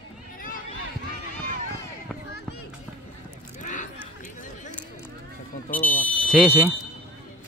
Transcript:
Con todo va. Sí, sí.